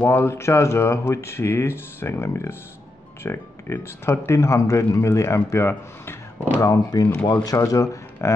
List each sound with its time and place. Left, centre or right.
0.0 s speech: left
6.6 s speech: left